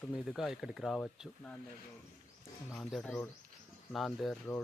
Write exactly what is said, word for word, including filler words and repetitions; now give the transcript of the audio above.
మీదుగా ఇక్కడికి రావచ్చు. Nanded road. Nanded road, Nanded road.